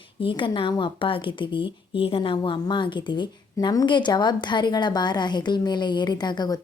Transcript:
ಈಗ ನಾವು ಅಪ್ಪ ಆಗಿದ್ದೀವಿ, ಈಗ ನಾವು ಅಮ್ಮ ಆಗಿದ್ದೀವಿ. ನಮಗೆ ಜವಾಬ್ದಾರಿಗಳ ಭಾರ ಹೆಗಲ ಮೇಲೆ ಏರಿದಾಗ.